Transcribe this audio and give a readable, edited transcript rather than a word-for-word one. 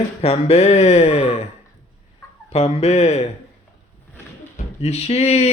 Pembe. Pembe. Yeşil.